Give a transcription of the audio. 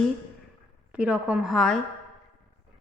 কীরকম হয়।